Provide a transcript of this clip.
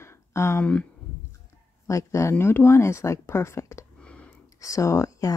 Like the nude one is like perfect. So yeah.